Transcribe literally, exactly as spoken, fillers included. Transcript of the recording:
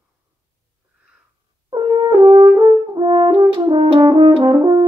(no speech)